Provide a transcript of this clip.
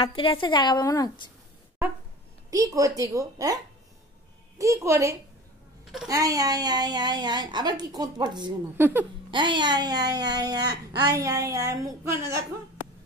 রাত্রে আছে জাগাবো মনে হচ্ছে। কি করছে গো? হ্যাঁ, কি করে? আয় আয় আয় আয় আয়, আবার কি করতে পারছিস না? আয় আয় আয় আয় আয় আয় আয় আয়, মুখখানা দেখো।